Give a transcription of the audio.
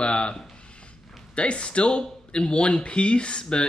They still in one piece, but